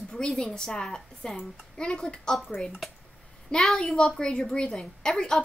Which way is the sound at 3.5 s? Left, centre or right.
Centre.